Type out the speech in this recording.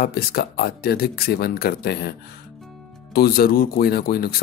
आप इसका अत्यधिक सेवन करते हैं तो ज़रूर कोई ना कोई नुकसान।